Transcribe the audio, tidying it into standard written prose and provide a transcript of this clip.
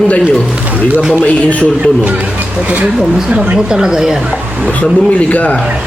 Nyo, hindi ka ba maiinsulto no? Ito po, masarap po talaga yan. Basta bumili ka.